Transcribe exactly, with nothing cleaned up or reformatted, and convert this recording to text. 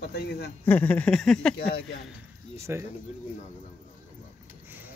पता ही नहीं था कि क्या है क्या नहीं। ये बिल्कुल नागरा।